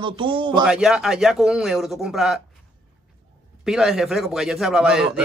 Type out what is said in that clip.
Porque allá con un euro tú compras pila de refresco, porque allá se hablaba de